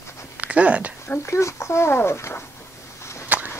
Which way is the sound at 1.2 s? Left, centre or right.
Left.